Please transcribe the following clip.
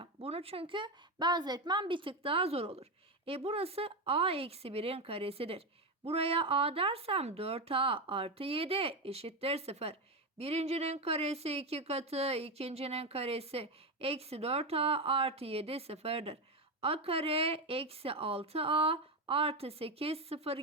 Bunu çünkü benzetmem bir tık daha zor olur. Burası a eksi 1'in karesidir. Buraya a dersem 4a artı 7 eşittir 0. Birincinin karesi 2 katı, ikincinin karesi eksi 4a artı 7 sıfırdır. A kare eksi 6a artı 8 0.